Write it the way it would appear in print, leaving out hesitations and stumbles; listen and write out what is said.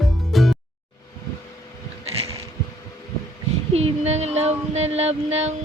Sinang love na love ng